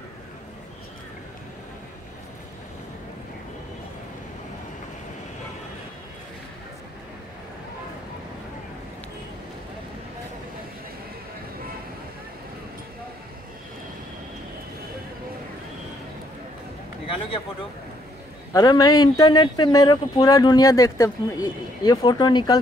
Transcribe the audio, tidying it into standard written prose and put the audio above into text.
निकालो क्या फोटो? अरे मैं इंटरनेट पे मेरे को पूरा दुनिया देखते, ये फोटो निकल।